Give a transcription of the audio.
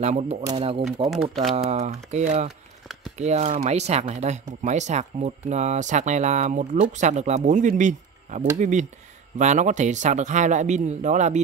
Là một bộ này là gồm có một cái máy sạc này, đây một máy sạc, một sạc này là một lúc sạc được là 4 viên pin, 4 viên pin, và nó có thể sạc được hai loại pin, đó là pin.